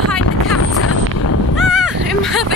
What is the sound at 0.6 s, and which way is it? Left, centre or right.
Vehicle, left.